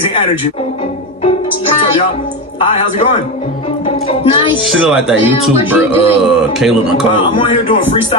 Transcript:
Energy. What's up, y'all? Hi, how's it going? Nice. She look like that YouTuber, Kayla Nicole. I'm on here doing freestyle.